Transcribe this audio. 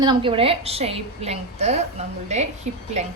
നമുക്കിവിടെ shape length, നമ്മളുടെ hip length.